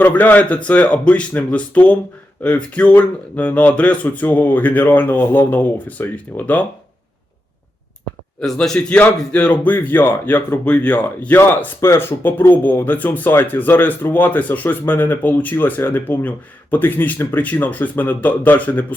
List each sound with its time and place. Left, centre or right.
0.0 s speech: left
8.4 s speech: centre
11.8 s speech: left